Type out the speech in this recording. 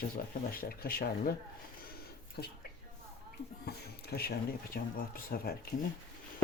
Arkadaşlar kaşarlı. Kaşarlı yapacağım bu seferkini.